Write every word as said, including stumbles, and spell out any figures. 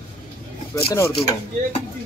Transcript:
இப்போ எத்தனை ஒரு தூக்கம்?